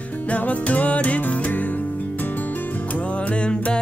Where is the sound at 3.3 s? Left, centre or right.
Centre.